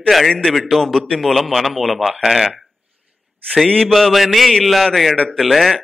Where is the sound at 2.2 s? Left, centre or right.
Centre.